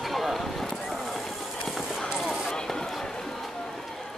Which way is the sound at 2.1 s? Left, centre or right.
Centre.